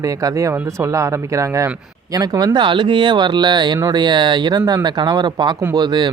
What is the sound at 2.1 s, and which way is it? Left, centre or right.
Speech, right.